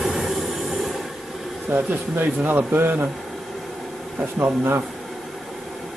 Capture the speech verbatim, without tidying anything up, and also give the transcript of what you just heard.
So it just needs another burner. That's not enough.